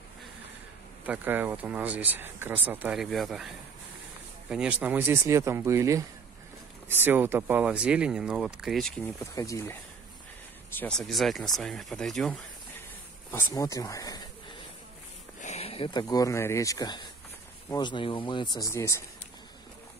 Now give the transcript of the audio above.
Такая вот у нас здесь красота, ребята. Конечно, мы здесь летом были. Все утопало в зелени, но вот к речке не подходили. Сейчас обязательно с вами подойдем, посмотрим. Это горная речка. Можно и умыться здесь.